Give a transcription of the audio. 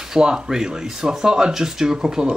Flat really. So I thought I'd just do a couple of little